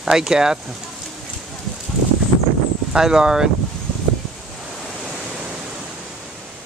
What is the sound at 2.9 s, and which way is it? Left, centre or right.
Speech, centre.